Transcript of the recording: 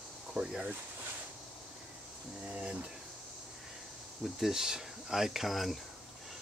Courtyard. And with this icon.